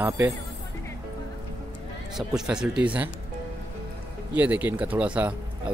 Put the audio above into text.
यहाँ पे सब कुछ फैसिलिटीज़ हैं। ये देखिए इनका थोड़ा सा।